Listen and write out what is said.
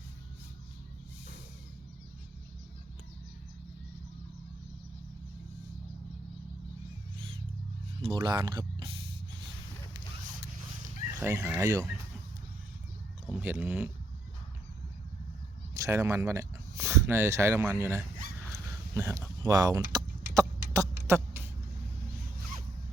โบราณครับ ใครหาอยู่ ผมเห็น ใช้น้ำมันปะเนี่ย น่าจะใช้น้ำมันอยู่นะ นะฮะวาล์วมันตักตักตักตัก